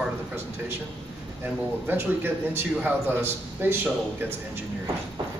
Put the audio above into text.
Part of the presentation, and we'll eventually get into how the space shuttle gets engineered.